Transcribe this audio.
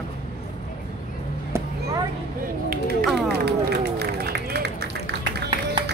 Oh.